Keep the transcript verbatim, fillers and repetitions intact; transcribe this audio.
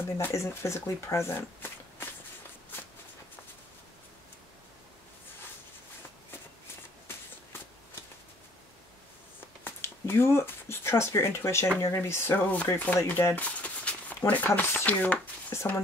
Something that isn't physically present. You trust your intuition. You're gonna be so grateful that you did. When it comes to someone